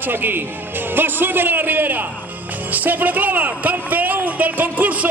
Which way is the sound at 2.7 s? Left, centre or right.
Right.